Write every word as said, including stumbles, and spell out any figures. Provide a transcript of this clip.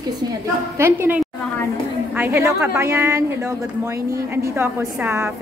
Excuse me, twenty-nine mga ano. Ay, hello kabayan. Hello, good morning. Andito ako sa